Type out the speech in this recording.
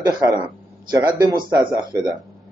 بخرم، چقدر به مستضعف بدم.